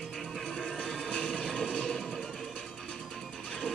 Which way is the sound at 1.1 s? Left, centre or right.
Left.